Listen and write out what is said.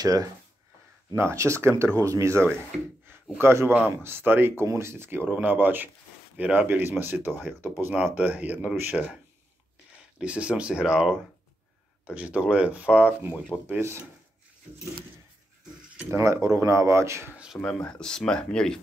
Na českém trhu zmizely. Ukážu vám starý komunistický orovnávač. Vyráběli jsme si to, jak to poznáte, jednoduše. Když jsem si hrál, takže tohle je fakt můj podpis. Tenhle orovnávač jsme měli v